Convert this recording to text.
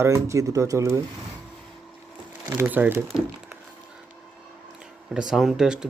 12 ইঞ্চি দুটো চলবে দু সাইডে। এটা সাউন্ড টেস্ট।